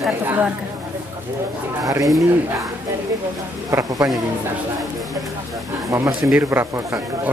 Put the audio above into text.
Kartu keluarga. Hari ini berapa banyak yang urus? Mama sendiri berapa, Kak?